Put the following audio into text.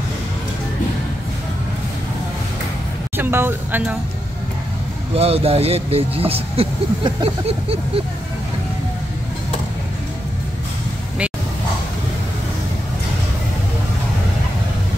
Siyang bowl, ano? Wow, diet, veggies.